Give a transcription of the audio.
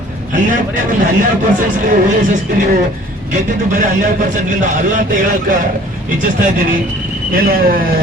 12% OSSP ನೀವು ಗೆದ್ದಿದ್ದು ಬರೀ 12% ಅಲ್ಲ ಅಂತ ಹೇಳಕ್ ಇಚ್ಛಿಸ್ತಾ ಇದ್ದೀನಿ. ಏನು.